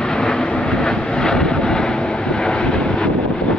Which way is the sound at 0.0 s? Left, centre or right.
Centre.